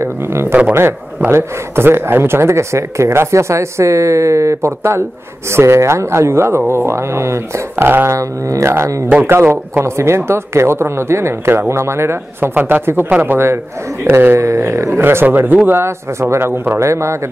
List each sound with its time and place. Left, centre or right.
0.0 s speech: right
7.8 s speech: right
8.2 s speech: right
9.3 s speech: right
9.8 s speech: right
12.5 s speech: right
13.2 s speech: right
15.0 s speech: right